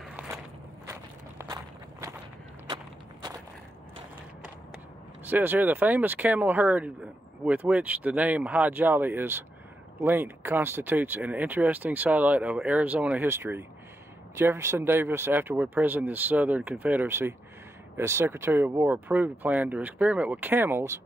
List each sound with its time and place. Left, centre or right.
1.5 s walk: centre
5.2 s speech: centre